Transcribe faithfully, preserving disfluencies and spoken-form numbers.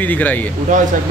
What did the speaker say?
दिख रहा है ये। उठाओ।